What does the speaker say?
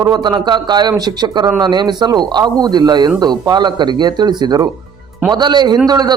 ಬರುವ ತನಕ ಕಾಯಂ ಶಿಕ್ಷಕರನ್ನು ನೇಮಿಸಲು ಆಗುವುದಿಲ್ಲ ಎಂದು ಪಾಲಕರಿಗೆ ತಿಳಿಸಿದರು. ಮೊದಲೇ ಹಿಂದುಳಿದ.